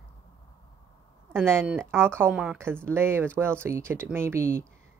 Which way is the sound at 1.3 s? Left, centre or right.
Centre.